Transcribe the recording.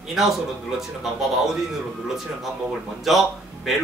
인아웃으로 눌러치는 방법, 아웃인으로 눌러치는 방법을 먼저.